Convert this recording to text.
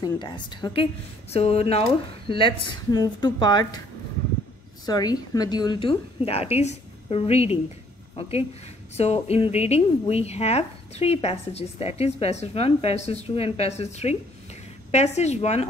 Test. Okay, so now let's move to module 2, that is reading. Okay, so in reading we have three passages, that is passage 1, passage 2 and passage 3. Passage 1.